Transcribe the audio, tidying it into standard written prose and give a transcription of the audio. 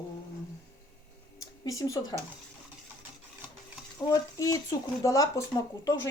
800 грам. От, і цукру дала по смаку. То вже.